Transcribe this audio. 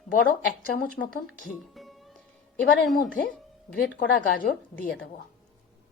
বড় এক চামচ মতন ঘি। এবার এর মধ্যে গ্রেট করা গাজর দিয়ে দেব।